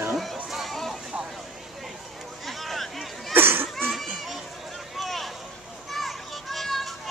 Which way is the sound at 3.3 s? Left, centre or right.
Right.